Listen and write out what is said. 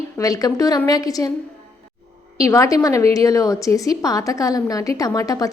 Welcome to Ramya kitchen. ఇవాటి మన వీడియోలో వచ్చేసి పాతకాలం నాటి టమాటా పచ్చడి.